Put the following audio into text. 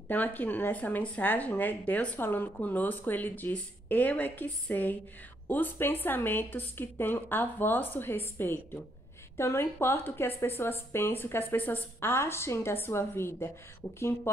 Então, aqui nessa mensagem, né, Deus falando conosco, ele diz: eu é que sei os pensamentos que tenho a vosso respeito. Então, não importa o que as pessoas pensam, o que as pessoas achem da sua vida, o que importa